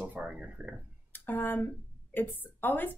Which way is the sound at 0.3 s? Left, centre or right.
Centre.